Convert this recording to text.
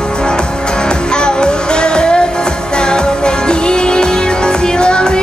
А у нӧктыд на онӧ ин.